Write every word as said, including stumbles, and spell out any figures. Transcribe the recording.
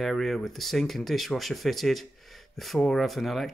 Area with the sink and dishwasher fitted, the four oven electric.